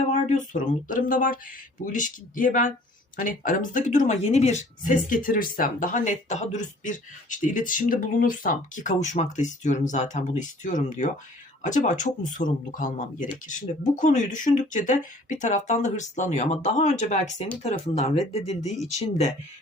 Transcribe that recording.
Var diyor, sorumluluklarım da var. Bu ilişkiye ben hani aramızdaki duruma yeni bir ses getirirsem, daha net, daha dürüst bir işte iletişimde bulunursam ki kavuşmak da istiyorum zaten, bunu istiyorum diyor. Acaba çok mu sorumluluk almam gerekir? Şimdi bu konuyu düşündükçe de bir taraftan da hırslanıyor ama daha önce belki senin tarafından reddedildiği için de.